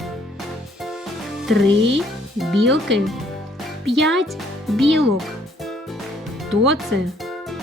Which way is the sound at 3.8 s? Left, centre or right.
Centre.